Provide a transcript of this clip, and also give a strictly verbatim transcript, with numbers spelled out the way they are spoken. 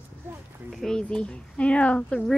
Crazy. I know. The